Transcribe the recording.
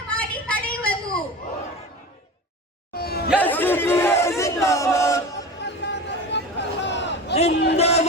ಮಾಡಿ ತಡೆಯುವೆವು. SDPI ಜಿಂದಾಬಾದ್. ಜಿಂದಾಬಾದ್.